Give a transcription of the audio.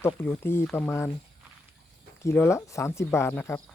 ตกอยู่ที่ประมาณ กิโลละ 30 บาทนะครับ